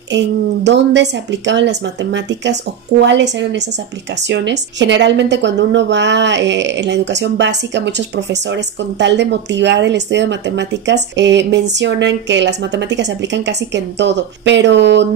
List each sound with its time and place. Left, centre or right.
0.7 s a woman's voice: right